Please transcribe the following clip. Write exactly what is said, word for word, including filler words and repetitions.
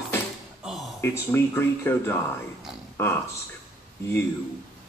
Oh. It's me, Greco Die. Ask. You.